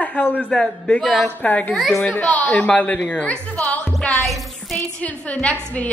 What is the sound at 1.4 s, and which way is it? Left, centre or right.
A woman's voice, left.